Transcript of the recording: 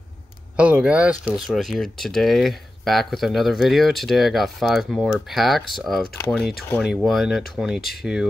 Hello guys, Philoswirl here today, back with another video. Today I got 5 more packs of 2021-22